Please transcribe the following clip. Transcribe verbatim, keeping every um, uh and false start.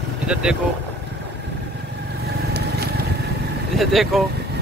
इधर देखो, इधर देखो।